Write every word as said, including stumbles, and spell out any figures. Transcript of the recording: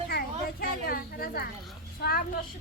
হ্যাঁ, দেখে রাজা সব নষ্ট।